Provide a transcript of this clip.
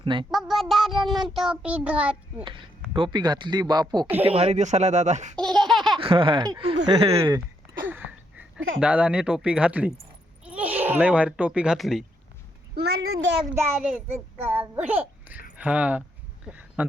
नाही. बाबा, दादानं टोपी घातली. टोपी घातली. बापू, किती भारी दिसायला दादा. दादाने टोपी घातली, लय भारी टोपी घातली. म्हणून देवदारे कपडे. हा. आणि.